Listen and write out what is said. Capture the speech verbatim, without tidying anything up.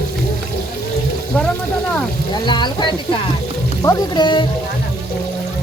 गरम मसाला. लाल काय ते काय? बघ इकडे.